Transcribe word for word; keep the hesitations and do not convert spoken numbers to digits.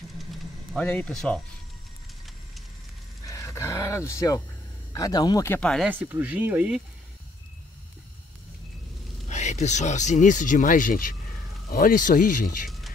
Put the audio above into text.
Olha aí, pessoal. Cara do céu. Cada uma que aparece pro Ginho aí. Aí, pessoal, sinistro demais, gente. Olha isso aí, gente.